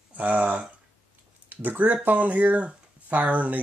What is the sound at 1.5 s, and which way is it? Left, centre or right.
Speech, right.